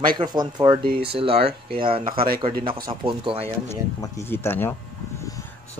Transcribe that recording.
Microphone for DSLR. Kaya naka-record din ako sa phone ko ngayon. Ayan, kung makikita nyo.